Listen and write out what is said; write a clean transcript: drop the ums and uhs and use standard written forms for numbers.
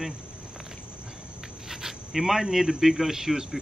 He might need bigger shoes.